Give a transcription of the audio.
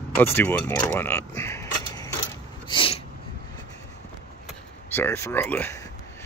Let's do one more, why not? Sorry for all the